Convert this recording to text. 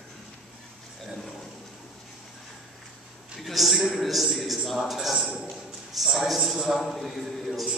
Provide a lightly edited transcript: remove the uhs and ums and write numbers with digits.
End quote. Because synchronicity is not testable, science does not believe it yields